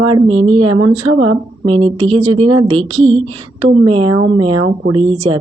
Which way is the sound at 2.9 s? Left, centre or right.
Right.